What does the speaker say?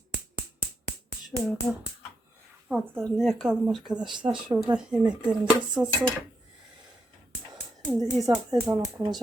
Şöyle altlarını yakalım arkadaşlar. Şöyle yemeklerimizi ısınsın. Şimdi ezan okunacak.